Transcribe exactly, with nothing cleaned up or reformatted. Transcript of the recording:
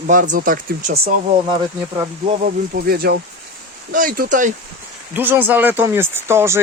Bardzo tak tymczasowo, nawet nieprawidłowo bym powiedział. No i tutaj dużą zaletą jest to, że